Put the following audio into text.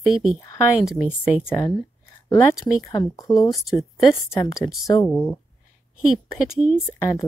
thee behind me, Satan. Let me come close to this tempted soul. He pities and